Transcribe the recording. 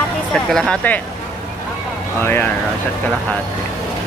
Isa't kalahati. Oh, yan. Isa't kalahati.